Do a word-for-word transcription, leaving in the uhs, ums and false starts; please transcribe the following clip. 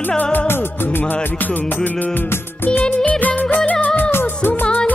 కుమారి కొంగులు, ఎన్ని రంగులో సుమాల.